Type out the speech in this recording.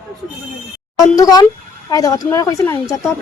বন্ধুগণ, এই দেখো, তোমরা কইছে না যত।